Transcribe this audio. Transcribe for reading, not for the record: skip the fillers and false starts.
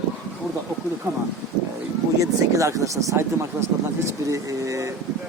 Burada okuduk ama bu 7-8 arkadaşlar, saydığım arkadaşlardan hiçbiri.